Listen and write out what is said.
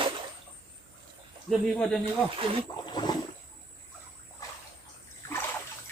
เดือนนี้บ่ เดือนนี้บ่ เดือนนี้